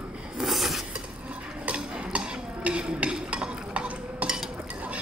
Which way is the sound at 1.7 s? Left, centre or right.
Right.